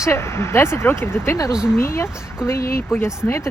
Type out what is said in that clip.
10 років дитина розуміє, коли їй пояснити.